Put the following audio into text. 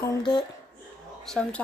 It. Sometimes.